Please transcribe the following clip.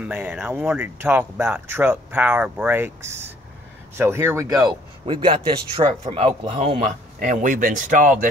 Man, I wanted to talk about truck power brakes. So here we go. We've got this truck from Oklahoma, and we've installed this.